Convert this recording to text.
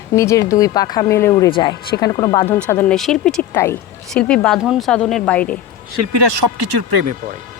নিজের দুই পাখা মেলে উড়ে যায়, সেখানে কোনো বাঁধন সাধন নেই। শিল্পী ঠিক তাই, শিল্পী বাঁধন সাধনের বাইরে। শিল্পীরা সব কিছুর প্রেমে পড়ে।